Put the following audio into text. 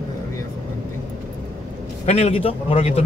Area ka Kani lagi to? Murag ito.